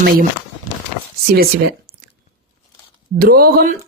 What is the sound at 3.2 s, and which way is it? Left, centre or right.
Speech, right.